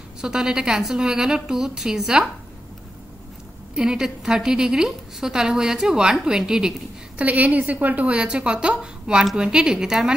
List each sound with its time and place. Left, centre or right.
0.2 s a woman's voice: centre
3.7 s a woman's voice: centre
7.2 s a woman's voice: right; by 10.1 s centre